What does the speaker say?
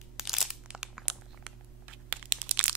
(no speech)